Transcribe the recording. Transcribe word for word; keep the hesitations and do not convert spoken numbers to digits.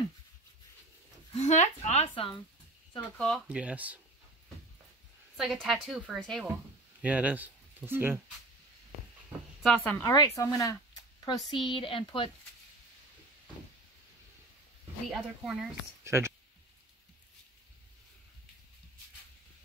That's awesome. Does it look cool? Yes. It's like a tattoo for a table. Yeah, it is. Looks good. It's awesome. All right, so I'm gonna proceed and put the other corners. Should I